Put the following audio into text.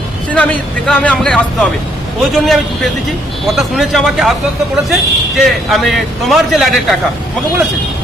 সেজন্য আমি দেখলাম আমাকে আসতে হবে, ওই জন্যই আমি ছুটে এসেছি। কথা শুনেছে, আমাকে আশ্বস্ত করেছে যে আমি তোমার যে ল্যাডের টাকা আমাকে বলেছে।